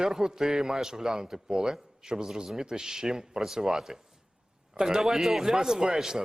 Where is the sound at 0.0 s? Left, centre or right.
Centre.